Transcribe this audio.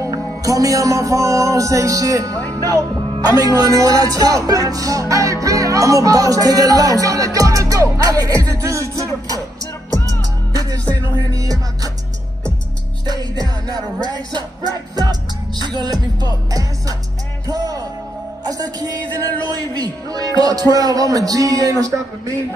Call me on my phone, I don't say shit. No. I make money when I talk. I'm a boss, take a loss. I can introduce you to the plug. Bitches ain't no Henny in my cup. Stay down, now the racks up. Racks up. She gon' let me fuck ass up. Plug. I stuck keys in the Louis V. Fuck 12, I'm a G, ain't no stopping me.